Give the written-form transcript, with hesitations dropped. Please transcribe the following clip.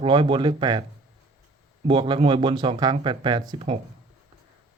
ร้อยบนเลข 8 บวกหลักหน่วยบน 2 ครั้ง 8 8 16